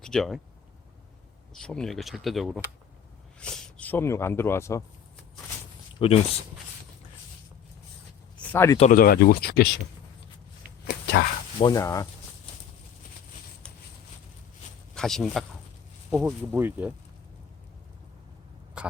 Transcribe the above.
그죠? 수업료 이거 절대적으로 수업료가 안 들어와서 요즘 쌀이 떨어져 가지고 죽겠어. 자, 뭐냐. 갓입니다. 갓. 오호, 이거 뭐야 이게? 갓.